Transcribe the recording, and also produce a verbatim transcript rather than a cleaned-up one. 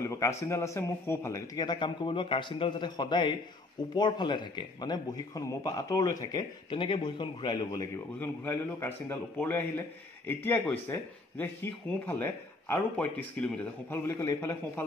লাগিব। কাঁড়চিনডাল আছে মোৰ সোঁফালে, গতিকে এটা কাম কৰিব লাগিব, কাঁড়চিনডাল যাতে সদায় ওপৰ ফালে থাকে, মানে বহীখন মোৰ পৰা আঁতৰলৈ থাকে, তেনেকৈ বহীখন ঘূৰাই ল'ব লাগিব। বহীখন ঘূৰাই ল'লেও কাঁড়চিনডাল ওপৰলৈ আহিলে। এতিয়া কৈছে যে সি সোঁফালে আৰু পঁয়ত্ৰিছ কিলোমিটাৰ, সোঁফাল বুলি ক'লে এইফালে সোঁফাল।